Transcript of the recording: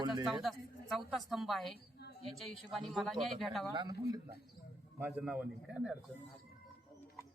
चौथा स्तंभ आहे, याच्या हिशोबाने मला न्याय भेटावा. नाना बोललेत ना माझ्या नावाने, काय नाही अडचण.